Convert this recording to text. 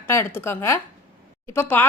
எடுத்துக்கோங்க. இப்போ.